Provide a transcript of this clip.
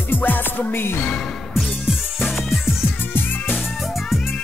You ask for me.